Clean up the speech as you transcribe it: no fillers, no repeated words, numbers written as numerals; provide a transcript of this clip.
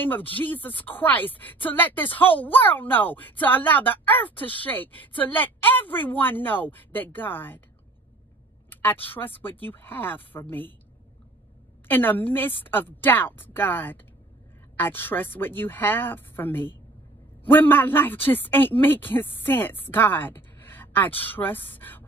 Of Jesus Christ, to let this whole world know, to allow the earth to shake, to let everyone know that God, I trust what you have for me. In the midst of doubt, God, I trust what you have for me. When my life just ain't making sense, God, I trust